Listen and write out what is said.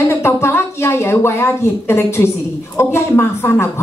Taimi ʻoku tau palaki ai ʻa e uaea ki he electricity, ʻoku ʻi ai e māfana ʻoku